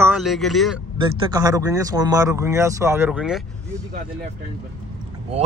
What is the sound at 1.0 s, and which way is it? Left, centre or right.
Speech, centre.